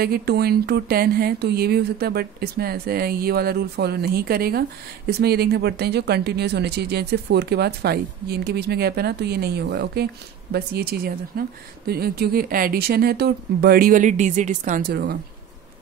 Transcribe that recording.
है कि 2 इंटू 10 है तो ये भी हो सकता है, बट इसमें ऐसे ये वाला रूल फॉलो नहीं करेगा। इसमें ये देखना पड़ता है जो कंटिन्यूस होने चाहिए, जैसे 4 के बाद 5, ये इनके बीच में गैप है ना, तो ये नहीं होगा। ओके, बस ये चीज़ याद रखना। तो क्योंकि एडिशन है तो बड़ी वाली डिजिट इसका आंसर होगा।